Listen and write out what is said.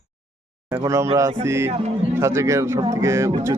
এখন আমরা আছি সাজেকের সব থেকে উঁচু।